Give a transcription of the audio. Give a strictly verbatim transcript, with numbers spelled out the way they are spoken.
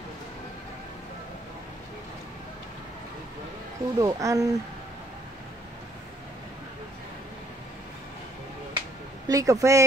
Khu đồ ăn. Ly cà phê.